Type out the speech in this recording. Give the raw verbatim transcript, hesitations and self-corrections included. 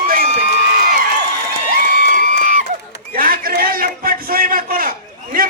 ಯಾಕ್ರೆ ಲಂಪಟ್ ಸೋಯಿ ಮಕ್ಕಳು? ನಿಮ್.